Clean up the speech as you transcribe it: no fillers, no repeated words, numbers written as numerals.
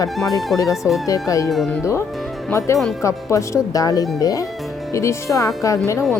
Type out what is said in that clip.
Cut ಮಾಡಿಟ್ಕೊಂಡಿರೋ ಸೌತೆಕಾಯಿ ಒಂದು, ಮತ್ತು ಒಂದು ಕಪ್ಪಷ್ಟು ದಾಳಿಂಬೆ. ಇದಿಷ್ಟು ಹಾಕಾದ್ಮೇಲೆ.